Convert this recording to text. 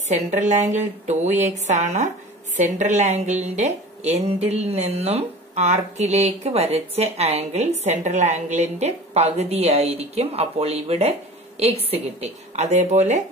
Central angle 2x ആണ്. Central ആംഗിളിന്റെ എൻഡിൽ നിന്നും ആർക്കിലേക്ക് വരച്ച ആംഗിൾ സെൻട്രൽ ആംഗിളിന്റെ പകുതിയായിരിക്കും. അപ്പോൾ ഇവിടെ എക്സ് കിട്ടി. അതേപോലെ.